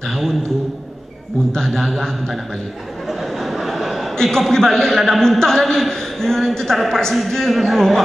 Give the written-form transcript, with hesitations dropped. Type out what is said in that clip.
Tahun tu muntah darah pun tak nak balik. Eh, kau pergi balik lah, dah muntah dah ni. Eh, nanti tak dapat sijil.